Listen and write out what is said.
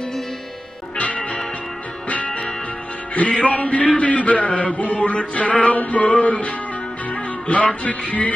He don't give me that border town, but like to keep.